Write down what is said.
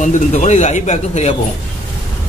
வந்து இருந்தால் கூட இது ஐ பேக்கும் சரியாக போகும்.